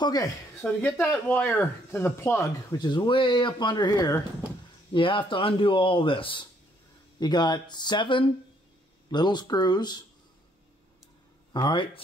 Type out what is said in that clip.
Okay, so to get that wire to the plug, which is way up under here, you have to undo all this. You got 7 little screws. All right,